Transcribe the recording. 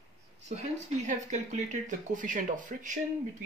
So hence we have calculated the coefficient of friction between